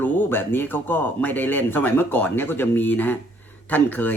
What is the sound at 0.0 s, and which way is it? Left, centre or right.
Speech, centre.